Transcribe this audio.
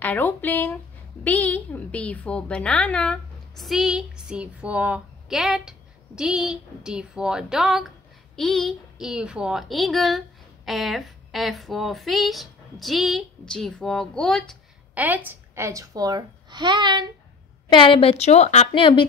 aeroplane. B, B for banana. C, C for cat. D, D for dog. E, E for eagle. F, F for fish. G, G for goat. H, H for hen. प्यारे बच्चों, आपने अभी